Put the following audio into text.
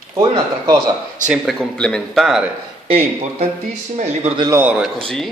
Poi un'altra cosa sempre complementare e importantissima, il libro dell'oro è così.